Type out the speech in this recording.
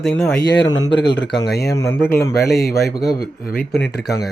பார்த்தீங்கன்னா 5000 நண்பர்கள் இருக்காங்க. 5000 நண்பர்கள் நம்ம வேலை வாய்ப்புக்காக வெயிட் பண்ணிட்டு இருக்காங்க.